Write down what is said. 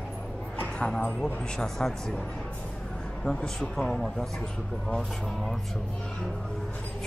تنوع بیش از حد زیاد. هم که سوپ آماده است، که سوپ قارچ و مارچ و.